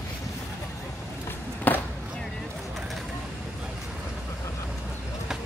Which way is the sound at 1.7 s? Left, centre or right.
Left.